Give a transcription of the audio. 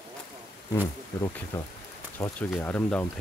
이렇게 해서 저쪽에 아름다운.